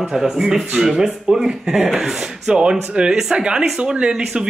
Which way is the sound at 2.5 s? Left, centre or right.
Centre.